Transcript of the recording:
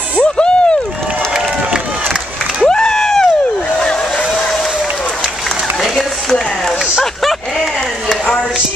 Woohoo! Woo! Make it a splash. And our